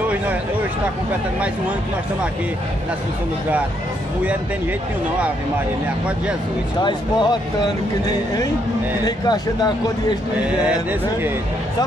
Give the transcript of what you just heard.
Hoje está completando mais um ano que nós estamos aqui na Assunção do Gato. Mulher não tem jeito nenhum não, Ave Maria, minha cor de Jesus. Tá esborrotando, que nem, hein? É. Que nem caixa da cor de do inverno, É, desse né? jeito. Só.